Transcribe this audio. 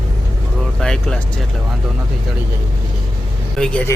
Road high class છે એટલે વાંધો નથી, ચડી જાય, ઉતરી જાય. આવી ગયા છે.